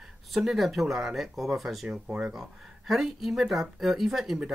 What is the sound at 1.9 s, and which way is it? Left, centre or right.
Speech, centre.